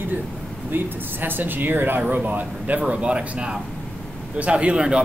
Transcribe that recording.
Lead test engineer at iRobot, or Endeavor Robotics now. It was how he learned.